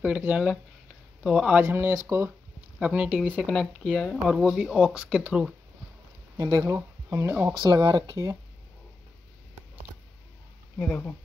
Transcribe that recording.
Channel. तो आज हमने इसको अपनी टीवी से कनेक्ट किया है और वो भी ऑक्स के थ्रू। ये देख लो, हमने ऑक्स लगा रखी है, ये देखो।